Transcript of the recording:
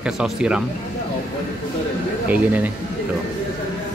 Pakai saus tiram. Kayak gini nih. Tuh.